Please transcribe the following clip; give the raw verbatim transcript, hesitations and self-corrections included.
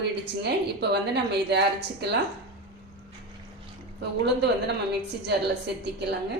ஊறிடுச்சுங்க. இப்போ வந்து நம்ம இதை அரைச்சிக்கலாம். இப்போ உளுந்து வந்து நம்ம மிக்சி ஜாரில் சேர்த்திக்கலாங்க.